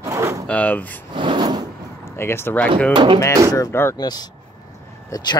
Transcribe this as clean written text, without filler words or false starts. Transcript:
of, I guess, the raccoon, the master of darkness, the